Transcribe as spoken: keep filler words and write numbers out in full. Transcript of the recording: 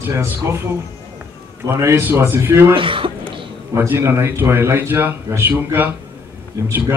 Askofu. Bwana Yesu asifiwe. Kwa jina naitwa Elijah Gashunga, ni mchungaji.